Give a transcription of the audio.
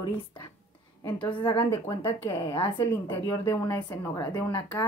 Entonces hagan de cuenta que hace el interior de una escenografía, de una